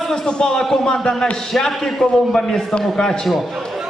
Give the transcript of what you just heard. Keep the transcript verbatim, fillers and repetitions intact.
Виступала команда «Нащадки Колумба», місто Мукачево.